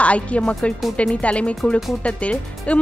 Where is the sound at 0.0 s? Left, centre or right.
Left.